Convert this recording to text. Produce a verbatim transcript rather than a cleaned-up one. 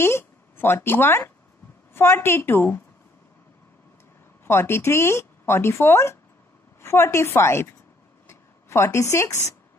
forty-one, forty-two, forty-three, forty-four, forty-five, forty-six.